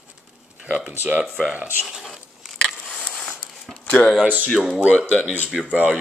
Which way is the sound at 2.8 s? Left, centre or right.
Left.